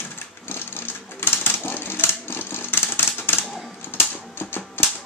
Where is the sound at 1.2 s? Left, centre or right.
Left.